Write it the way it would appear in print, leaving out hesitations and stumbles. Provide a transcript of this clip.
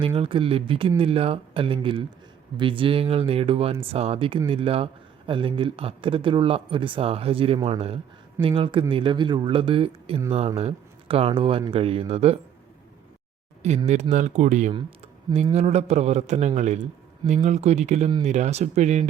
നിങ്ങൾക്ക് ലഭിക്കുന്നില്ല, അല്ലെങ്കിൽ വിജയങ്ങൾ നേടുവാൻ സാധിക്കുന്നില്ല, അല്ലെങ്കിൽ അത്തരത്തിലുള്ള ഒരു സാഹചര്യമാണ് നിങ്ങൾക്ക് നിലവിലുള്ളത് എന്നാണ് കാണുവാൻ കഴിയുന്നത്. എന്നിരുന്നാൽ കൂടിയും നിങ്ങളുടെ പ്രവർത്തനങ്ങളിൽ നിങ്ങൾക്കൊരിക്കലും നിരാശപ്പെടേണ്ടി.